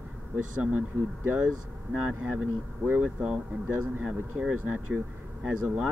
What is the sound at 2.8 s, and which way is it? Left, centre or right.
Speech, right.